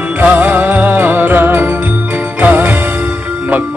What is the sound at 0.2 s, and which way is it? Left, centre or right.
Music, right.